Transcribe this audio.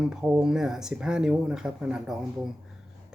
ำโพงเนี่ย15 นิ้วนะครับ ขนาดดอกลำโพง